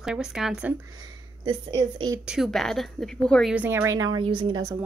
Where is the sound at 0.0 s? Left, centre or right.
Centre.